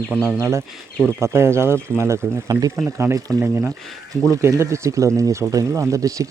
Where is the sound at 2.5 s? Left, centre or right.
Right.